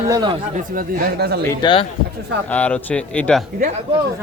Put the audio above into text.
এইটা আর হচ্ছে এটা।